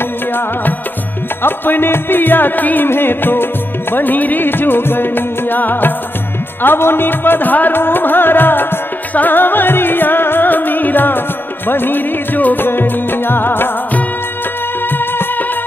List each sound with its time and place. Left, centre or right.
1.4 s music: left
2.9 s music: left
3.9 s music: left
6.6 s music: left